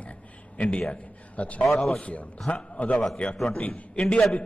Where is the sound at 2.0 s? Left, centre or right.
Left.